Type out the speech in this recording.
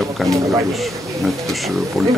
Που κάνει ο Γιώργος με τους πολύ.